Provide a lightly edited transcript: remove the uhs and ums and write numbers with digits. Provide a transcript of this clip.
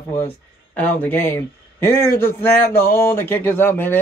Was out of the game. Here's the snap, the hold, the kick is up, and